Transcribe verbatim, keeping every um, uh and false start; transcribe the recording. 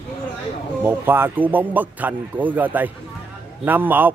Một pha cứu bóng bất thành của Gơ Tây. Năm một.